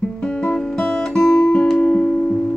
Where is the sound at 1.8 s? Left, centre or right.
Left.